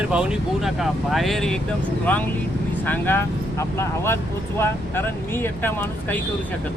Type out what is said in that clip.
भावनिक होऊ नका. बाहेर एकदम स्ट्रॉंगली तुम्ही सांगा, आपला आवाज पोचवा, कारण मी एकटा माणूस काही करू शकत.